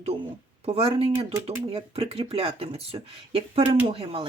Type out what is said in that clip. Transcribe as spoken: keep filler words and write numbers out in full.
Додому. Повернення додому, як прикріплятиметься, як перемоги маленькі.